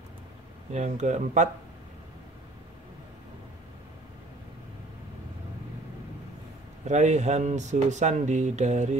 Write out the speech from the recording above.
Yang keempat, Raihan Susandi dari